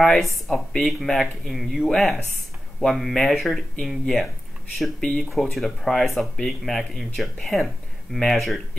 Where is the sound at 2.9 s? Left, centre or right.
Centre.